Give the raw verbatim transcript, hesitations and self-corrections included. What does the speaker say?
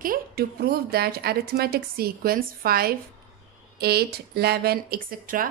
Okay, to prove that arithmetic sequence five, eight, eleven, et cetera.